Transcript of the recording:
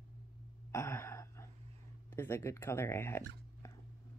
This is a good color I had.